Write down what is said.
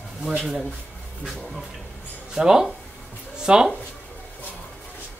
Moytu leen. C'est bon? Son.